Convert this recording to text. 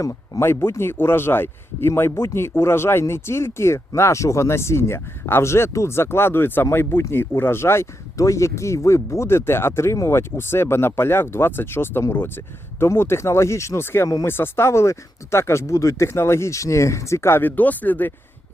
Майбутній урожай. І майбутній урожай не тільки нашого насіння, а вже тут закладується майбутній урожай, той, який ви будете отримувати у себе на полях в 2026 році. Тому технологічну схему ми составили. Тут також будуть технологічні цікаві досліди.